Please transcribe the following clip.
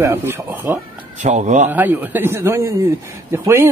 巧合，巧合，还有这东西你婚。